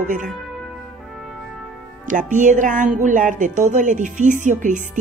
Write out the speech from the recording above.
La piedra angular de todo el edificio cristiano.